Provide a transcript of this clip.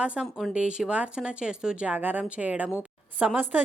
ఉపవాసం ఉండి శివార్చన చేస్తూ జాగారం చేయడము సమస్త.